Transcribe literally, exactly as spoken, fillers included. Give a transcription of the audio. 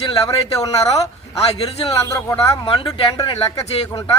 గిరిజనులు ఎవరైతే ఉన్నారో ఆ గిరిజనులందరూ కూడా మండు టెండర్ని లెక్క చేయకుండా.